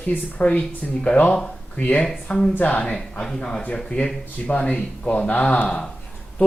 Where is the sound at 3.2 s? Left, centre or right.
Centre.